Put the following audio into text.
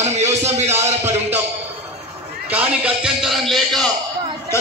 మనం వ్యవసాయం మీద ఆధారపడి ఉంటాం. కానీ గత్యంతరం లేక.